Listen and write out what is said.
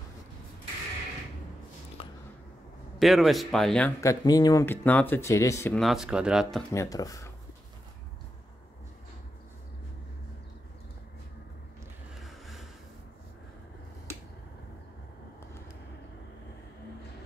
Первая спальня, как минимум 15-17 квадратных метров.